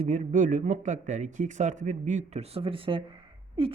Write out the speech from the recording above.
1 bölü mutlak değer 2x artı 1 büyüktür 0 ise.